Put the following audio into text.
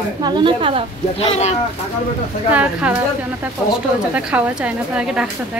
ভালো না খারাপ? তার খারাপ কেন, তার কষ্ট হচ্ছে, তা খাওয়া চায় না, তার আগে ডাক্তার।